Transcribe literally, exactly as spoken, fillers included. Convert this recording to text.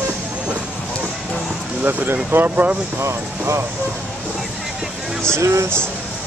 You left it in the car, probably? Oh, oh. You serious?